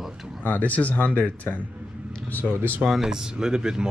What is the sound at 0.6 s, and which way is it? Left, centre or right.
Speech, left.